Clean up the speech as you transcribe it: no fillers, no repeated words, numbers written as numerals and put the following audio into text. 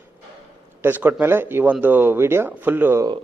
Touch ಕೊಟ್ಮೇಲೆ ಈ ಒಂದು ವಿಡಿಯೋ ಫುಲ್ಲು.